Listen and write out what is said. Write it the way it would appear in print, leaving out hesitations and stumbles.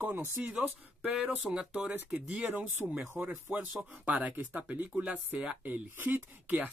conocidos, pero son actores que dieron su mejor esfuerzo para que esta película sea el hit que ha